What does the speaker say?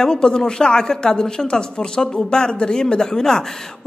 Badan oo shaaca ka qaadan shantaas fursad uu Bahar Dar iyo madaxweynaha.